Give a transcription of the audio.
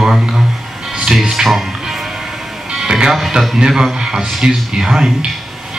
Wanga, stay strong. The gap that never has leaves behind.